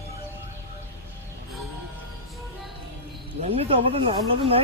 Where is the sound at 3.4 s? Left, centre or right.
Right.